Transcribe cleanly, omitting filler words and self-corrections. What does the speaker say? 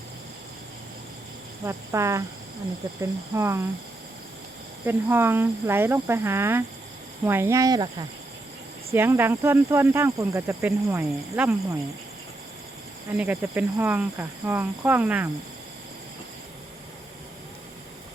วัดป่าอันนี้จะเป็นห้อง เป็นห้องไหลลงไปหา ห้วยใหญ่ล่ะค่ะ เสียงดังท่วนท่วนทางปุ่นก็จะเป็นห้วยลำห้วย อันนี้ก็จะเป็นห้องค่ะห้องคลองน้ำ